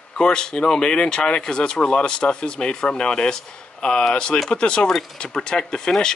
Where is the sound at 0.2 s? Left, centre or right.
Centre.